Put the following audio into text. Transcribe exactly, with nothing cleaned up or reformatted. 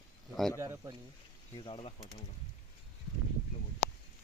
हे झाड दाखवा त्यांना.